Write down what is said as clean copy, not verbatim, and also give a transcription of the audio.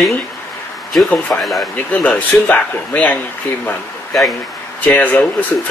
Chính, chứ không phải là những cái lời xuyên tạc của mấy anh khi mà các anh che giấu cái sự.